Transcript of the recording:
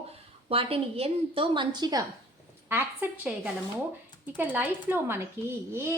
వాటిని ఎంతో మంచిగా యాక్సెప్ట్ చేయగలము. ఇక లైఫ్లో మనకి ఏ